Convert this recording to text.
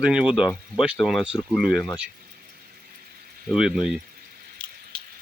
Вода. Бачите, вона циркулює, наче. Видно її.